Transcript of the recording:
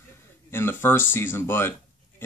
in the first season, but